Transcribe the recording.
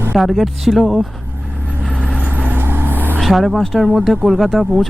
Target ছিল 5:30টার মধ্যে কলকাতা।